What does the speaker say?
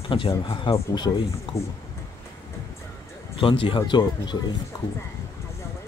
看起来还有浮水印，很酷。专辑还有做的浮水印，很酷。